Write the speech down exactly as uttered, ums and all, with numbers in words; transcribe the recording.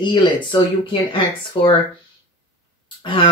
Heal it. So you can ask for